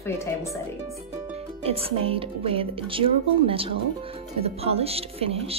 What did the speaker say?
For your table settings. It's made with durable metal with a polished finish.